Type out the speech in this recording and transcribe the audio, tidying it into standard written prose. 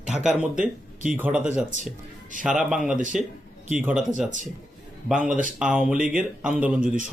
ঢাকার মধ্যে কি ঘটাতে যাচ্ছে, সারা বাংলাদেশে কি ঘটাতে যাচ্ছে। বাংলাদেশ আওয়ামী লীগের আন্দোলন যদি